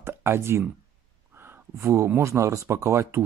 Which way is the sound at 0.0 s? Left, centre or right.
Right.